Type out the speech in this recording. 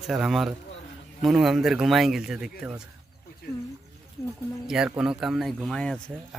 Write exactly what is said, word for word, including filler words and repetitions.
Sir আমার মনু আমাদের ঘুমাই গেছে, দেখতে পাচ্ছ। ইয়ার কোনো কাম নাই, ঘুমাই আছে।